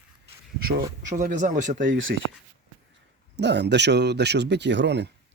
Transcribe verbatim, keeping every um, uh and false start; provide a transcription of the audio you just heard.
Що, що зав'язалося, та й висить. Да, дещо, дещо збиті грони.